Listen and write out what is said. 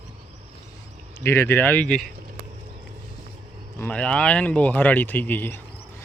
ધીરે ધીરે આવી ગઈ. અમારે આ છે ને બહુ હરાડી થઈ ગઈ છે.